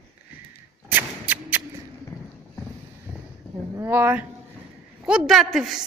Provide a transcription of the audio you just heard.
О, куда ты?